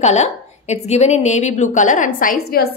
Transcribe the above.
Color. It's given in navy blue color and size we are